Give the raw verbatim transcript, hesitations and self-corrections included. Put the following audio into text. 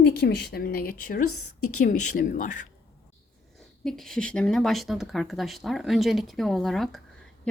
Dikim işlemine geçiyoruz. Dikim işlemi var. Dikiş işlemine başladık arkadaşlar. Öncelikli olarak.